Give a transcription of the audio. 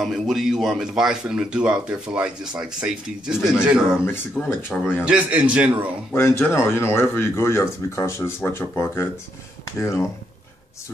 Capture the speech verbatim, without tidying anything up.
Um, and what do you um advise for them to do out there for like just like safety, just in general? Even like, Uh, Mexico, like traveling out. Just in general. Well, in general, you know, wherever you go, you have to be cautious, watch your pocket, you know.